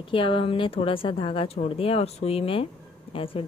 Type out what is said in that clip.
देखिए अब हमने थोड़ा सा धागा छोड़ दिया और सुई में ऐसे।